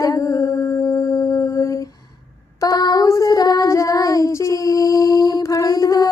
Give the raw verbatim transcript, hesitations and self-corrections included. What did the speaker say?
पाऊस राजाईची फळी.